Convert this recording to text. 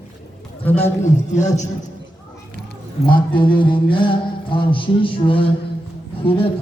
Temel ihtiyaç maddelerine tağşiş ve hile.